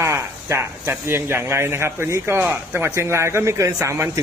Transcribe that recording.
จะจัดเรียงอย่างไรนะครับ ตัวนี้ก็จังหวัดเชียงรายก็ไม่เกิน 3 วันถึง